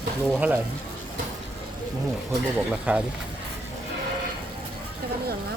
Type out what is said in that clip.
โลเท่าไหร่ บ่ฮู้ เพิ่นบ่บอกราคาดิ แต่ว่าเนื้องา